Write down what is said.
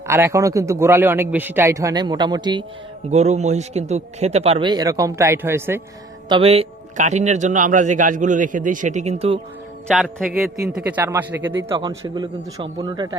আর এখনও কিন্তু গোড়ালি অনেক বেশি টাইট হয় নাই, মোটামুটি গরু মহিষ কিন্তু খেতে পারবে এরকম টাইট হয়েছে। তবে কাটিংয়ের জন্য আমরা যে গাছগুলো রেখে দিই সেটি কিন্তু 3 থেকে 4 মাস রেখে দিই, তখন সেগুলো কিন্তু সম্পূর্ণটা।